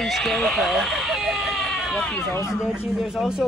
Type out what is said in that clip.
Scarecrow. Yep, he's also there too. There's also